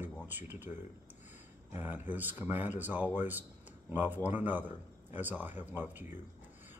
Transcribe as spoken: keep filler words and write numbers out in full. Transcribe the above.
He wants you to do. And his command is always, love one another as I have loved you.